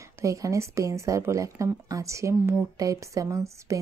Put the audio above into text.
তো এখানে স্পেন্সার বলে একটা আছে, মোড় টাইপস, যেমন।